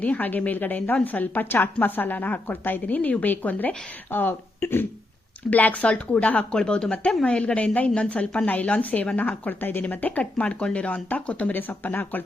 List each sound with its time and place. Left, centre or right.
0.0 s a woman's voice: left
5.5 s speech: left
6.5 s a woman's voice: centre
11.5 s a woman's voice: left